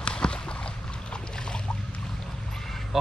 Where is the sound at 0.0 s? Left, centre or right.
Left.